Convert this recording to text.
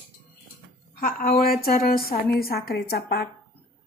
हा आवळ्याचा रस आणि साखरेचा पाक.